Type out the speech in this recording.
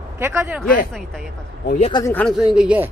걔까지는 가능성 있다, 얘까지. 얘까지는 가능성인데 얘.